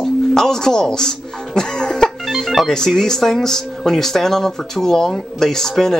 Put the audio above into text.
I was close! Okay, see these things? When you stand on them for too long, they spin.